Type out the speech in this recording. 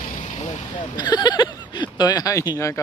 Toi aing.